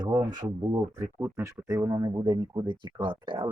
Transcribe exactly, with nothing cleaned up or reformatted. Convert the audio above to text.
Бігом, щоб було в трикутничку, та й воно не буде нікуди тікати. Але